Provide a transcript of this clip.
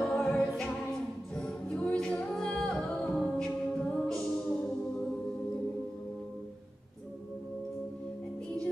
I am yours alone, Lord. I need you.